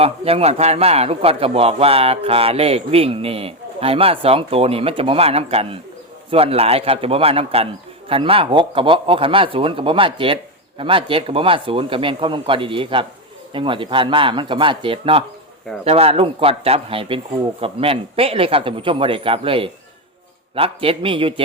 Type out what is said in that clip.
ยังงวดผ่านมาลุงกอดก็บอกว่าขาเลขวิ่งนี่ให้มาสองตัวนี่มันจะบ่มาน้ำกัน ส่วนหลายครับจะบ่มาน้ำกันขันมาหกกับบ่โอ้ขันมาศูนย์กับบ่มาเจ็ดขันมาเจ็ดกับบ่มาศูนย์กับแม่นความลุงกอดดีๆครับยังงวดที่ผ่านมามันก็มาเจ็ดเนาะ ครับ แต่ว่าลุงกอดจับให้เป็นคู่กับแม่นเป๊ะเลยครับท่านผู้ชมบ่ได้กลับเลยหลักเจ็ดมีอยู่